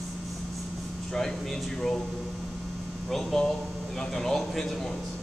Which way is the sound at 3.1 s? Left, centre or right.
Centre.